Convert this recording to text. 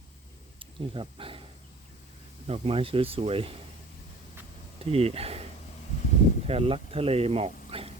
นี่ครับ ดอกไม้สวยๆ ที่ แคนรักทะเลหมอก